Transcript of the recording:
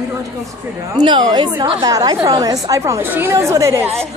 No, it's not bad. I promise. I promise. She knows what it is.